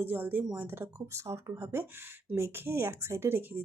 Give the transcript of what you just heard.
জল দিয়ে ময়দাটা খুব সফটভাবে মেখে এক সাইডে রেখে দিতে।